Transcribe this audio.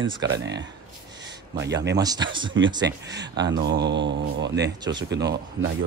ですからね。まあ、やめました。すみません。ね、朝食の内容。